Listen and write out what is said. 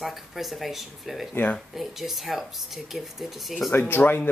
Like a preservation fluid. Yeah. And it just helps to give the deceased. So they drain the